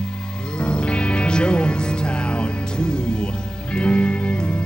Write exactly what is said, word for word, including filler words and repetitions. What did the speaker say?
Jonestown two.